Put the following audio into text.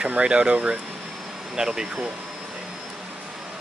Come right out over it, and that'll be cool.